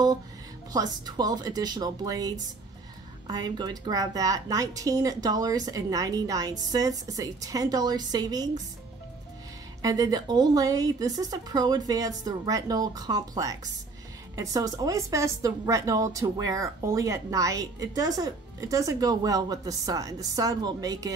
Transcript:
Plus 12 additional blades. I am going to grab that. $19.99. It's a $10 savings. And then the Olay, this is the Pro Advanced, the Retinol Complex. And so it's always best the retinol to wear only at night. It doesn't go well with the sun. The sun will make it.